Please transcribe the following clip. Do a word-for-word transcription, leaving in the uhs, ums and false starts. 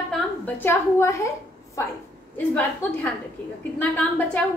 काम बचा हुआ है? फाइव। इस बात को ध्यान रखिएगा, कितना काम बचा हुआ।